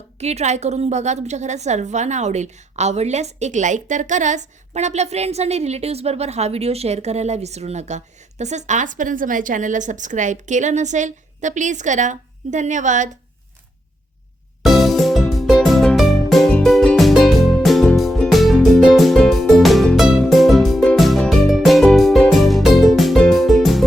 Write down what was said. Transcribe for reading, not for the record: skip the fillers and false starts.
नक्की ट्राय करून बघा, तुमच्या घरात सर्वांना आवडेल. आवडल्यास एक लाईक तर कराच, पण आपल्या फ्रेंड्स आणि रिलेटिव्सबरोबर हा व्हिडिओ शेअर करायला विसरू नका. तसंच आजपर्यंत माझ्या चॅनलला सबस्क्राईब केलं नसेल तर प्लीज करा. धन्यवाद.